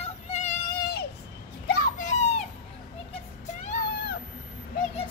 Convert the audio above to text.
Help me! Stop it! Make it stop! Make it